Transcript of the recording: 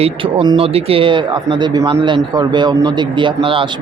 অন্যদিকে আপনাদের বিমান ল্যান্ড করবে, অন্য দিক দিয়ে আপনারা আসবেন।